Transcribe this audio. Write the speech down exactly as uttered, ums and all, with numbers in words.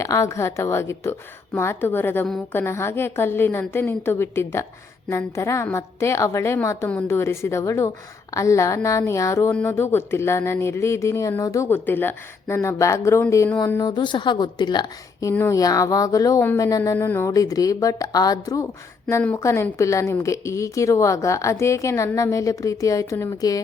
ಆಘಾತವಾಗಿತ್ತು. ಮಾತು ಬರದ ಮೂಕನ ಹಾಗೆ ಕಲ್ಲಿನಂತೆ ನಿಂತು ಬಿಟ್ಟಿದ್ದ. ನಂತರ ಮತ್ತೆ ಅವಳೇ ಮಾತು ಮುಂದುವರಿಸಿದವಳು, ಅಲ್ಲ, ನಾನು ಯಾರು ಅನ್ನೋದೂ ಗೊತ್ತಿಲ್ಲ, ನಾನು ಎಲ್ಲಿ ಇದ್ದೀನಿ ಅನ್ನೋದೂ ಗೊತ್ತಿಲ್ಲ, ನನ್ನ ಬ್ಯಾಕ್ಗ್ರೌಂಡ್ ಏನು ಅನ್ನೋದೂ ಸಹ ಗೊತ್ತಿಲ್ಲ. ಇನ್ನು ಯಾವಾಗಲೋ ಒಮ್ಮೆ ನನ್ನನ್ನು ನೋಡಿದ್ರಿ, ಬಟ್ ಆದರೂ ನನ್ನ ಮುಖ ನೆನಪಿಲ್ಲ ನಿಮಗೆ. ಈಗಿರುವಾಗ ಅದೇಗೆ ನನ್ನ ಮೇಲೆ ಪ್ರೀತಿ ಆಯಿತು ನಿಮಗೆ?